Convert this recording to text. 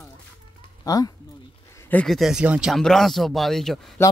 ¿Ah? No vi. Es que ustedes son chambrosos, va, bicho. La